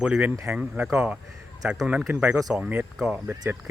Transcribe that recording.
บริเวณแท้งแล้วก็จากตรงนั้นขึ้นไปก็ 2 เมตร ก็เบ็ดเสร็จ